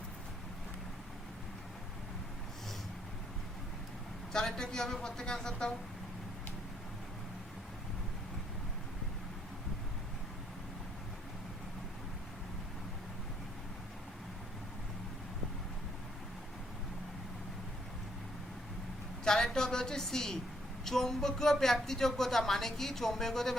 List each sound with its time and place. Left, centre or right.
4.3 s a woman's voice: centre
19.2 s a sound: centre
20.8 s a woman's voice: centre